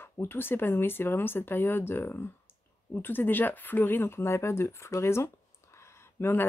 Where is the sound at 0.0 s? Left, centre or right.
Left.